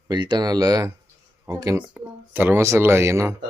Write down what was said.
Milton ಅಲ್ಲ, okay, thermos ಅಲ್ಲ ಏನೋ.